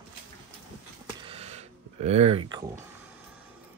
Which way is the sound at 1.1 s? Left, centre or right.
Centre.